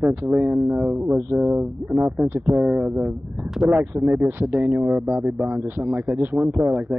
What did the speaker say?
Offensively, and was an offensive player of the likes of maybe a Cedeno or a Bobby Bonds or something like that. Just one player like that.